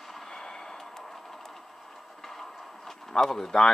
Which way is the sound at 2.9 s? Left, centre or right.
Centre.